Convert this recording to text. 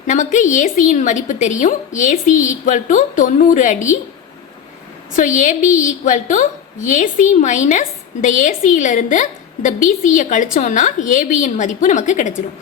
நமக்கு ஏசியின் மதிப்பு தெரியும். AC equal to 90 அடி. So AB equal to AC minus இந்த ஏசியிலிருந்து இந்த பிசியை கழிச்சோம்னா ஏபியின் மதிப்பு நமக்கு கிடைச்சிரும்.